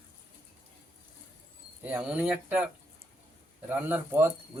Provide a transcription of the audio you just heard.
এমনই একটা রান্নার পথ।